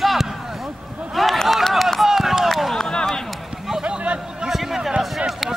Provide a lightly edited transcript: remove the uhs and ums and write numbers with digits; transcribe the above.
Musimy teraz siąść.